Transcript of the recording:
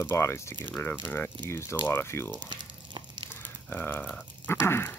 Bodies to get rid of, and that used a lot of fuel.